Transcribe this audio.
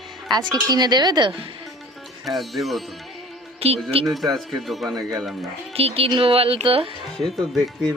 আজকে কিনে দেবে তো? হ্যাঁ, দেবো তো। কি ওই জন্যই তো আজকে দোকানে গেলাম না। কি কিনবো বলতো? সে তো দেখতেই।